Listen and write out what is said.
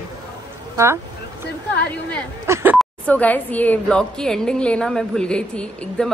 हाँ? सिर्फ खा रही हूँ मैं। सो गाइस, ये व्लॉग की एंडिंग लेना मैं भूल गई थी एकदम।